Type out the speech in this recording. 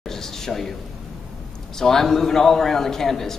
Just to show you. So I'm moving all around the canvas.